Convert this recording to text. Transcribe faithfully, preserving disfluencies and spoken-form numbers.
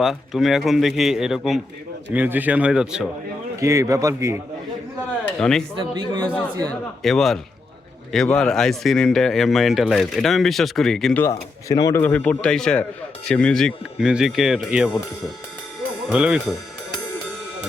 তুমি এখন দেখি এরকম মিউজিশিয়ান হয়ে যাচ্ছ, কি ব্যাপার কি Tony? The big musician. এবার এবার I seen in my entire life, এটা আমি বিশ্বাস করি, কিন্তু সিনেমাটোগ্রাফি পড়তে আইসা সে মিউজিক মিউজিকের ইয়ে পড়তেছে, হলো কিছু।